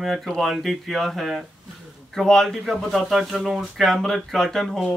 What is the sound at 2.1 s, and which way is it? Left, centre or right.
A man's voice, centre.